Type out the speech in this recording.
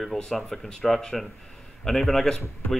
Some for construction. And even I guess we